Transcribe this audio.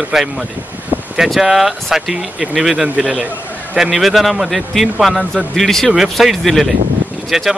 क्राईममध्ये त्याच्यासाठी एक निवेदन दिलेलं आहे. त्या निवेदनामध्ये 3 पानांचं 150 वेबसाईट्स दिलेलं आहे की ज्याच्या.